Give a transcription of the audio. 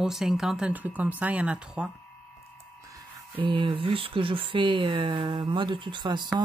50 €, un truc comme ça. Il y en a 3. Et vu ce que je fais, moi de toute façon,